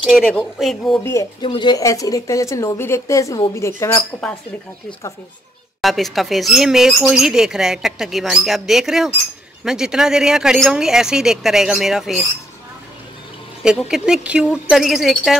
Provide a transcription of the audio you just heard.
ये देखो एक वो भी है जो मुझे ऐसे ही देखता है, जैसे नोबी देखते हैं ऐसे वो भी देखता है। मैं आपको पास से दिखाती हूँ इसका फेस। आप इसका फेस, ये मेरे को ही देख रहा है टकटकी बांध के। आप देख रहे हो, मैं जितना देर यहाँ खड़ी रहूंगी ऐसे ही देखता रहेगा मेरा फेस। देखो कितने क्यूट तरीके से देखता है।